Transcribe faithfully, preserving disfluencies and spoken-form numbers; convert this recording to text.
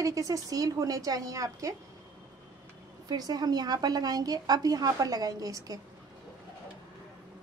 तरीके से सील होने चाहिए आपके। फिर से हम यहाँ पर लगाएंगे, अब यहाँ पर लगाएंगे इसके।